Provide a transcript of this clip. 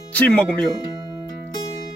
먹으며.